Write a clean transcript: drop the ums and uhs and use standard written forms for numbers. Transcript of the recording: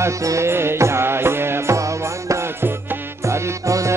से आए पवन सुत, हरि कौन।